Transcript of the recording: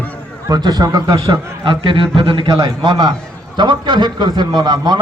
প্রচুর সংখ্যক দর্শক আজকের উদ্বোধনী খেলায়। মনা চমৎকার হেড করেছেন মনা।